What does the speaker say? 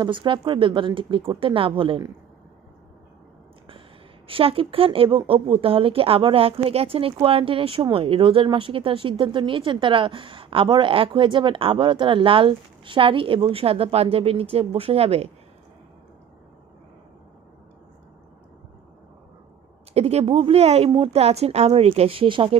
Subscribe করে bell বাটনটি click করতে না ভোলেন। শাকিব খান এবং অপু তাহলে কি আবারও এক হয়ে গেছেন এই কোয়ারেন্টাইনের সময়? রোজার মাসে কি তারা সিদ্ধান্ত নিয়েছেন তারা আবারও এক হয়ে যাবেন? আবারও তারা লাল শাড়ি এবং সাদা পাঞ্জাবির নিচে বসে যাবে? এদিকে বুবলি এই মুহূর্তে আছেন আমেরিকায়। সে শাকিব